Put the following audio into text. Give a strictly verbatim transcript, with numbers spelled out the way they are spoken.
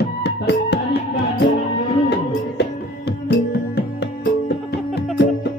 Tadi banyak.